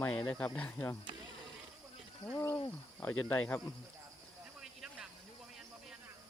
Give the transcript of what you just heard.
ไม่ได้ครับพี่น้อง โอ้เอาจนได้ครับ